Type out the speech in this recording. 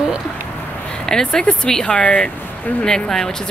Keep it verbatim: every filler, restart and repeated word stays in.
And it's like a sweetheart Mm-hmm. neckline, which is